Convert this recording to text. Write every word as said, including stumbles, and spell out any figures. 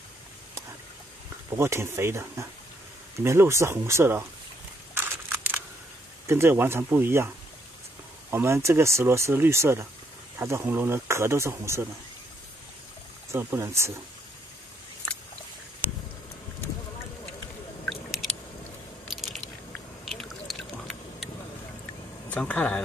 不过挺肥的，啊，里面肉是红色的哦，跟这个完全不一样。我们这个石螺是绿色的，它这红螺呢壳都是红色的，这个不能吃。张开来了。